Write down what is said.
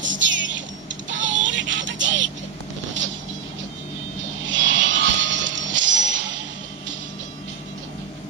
Sting! Bone appetit!